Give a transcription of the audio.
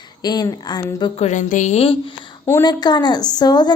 என் அன்பு குழந்தையே, உனக்கான சோதனை.